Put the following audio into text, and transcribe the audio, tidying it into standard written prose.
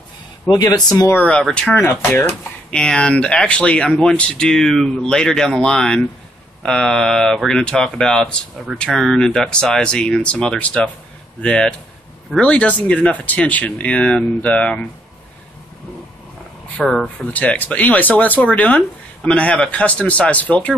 We'll give it some more return up there. And actually, I'm going to do later down the line, we're going to talk about return and duct sizing and some other stuff that really doesn't get enough attention and for the text. But anyway, so that's what we're doing. I'm going to have a custom size filter.